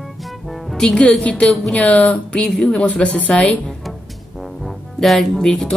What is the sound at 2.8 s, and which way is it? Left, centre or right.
Speech, left.